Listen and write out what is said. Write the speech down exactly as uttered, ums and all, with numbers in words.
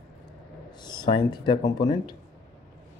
sine theta component.